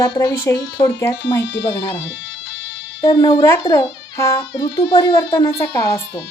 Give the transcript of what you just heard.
नवरात्राविषयी थोडक्यात माहिती बघणार आहोत. तर नवरात्र हा ऋतुपरिवर्तनाचा काळ असतो.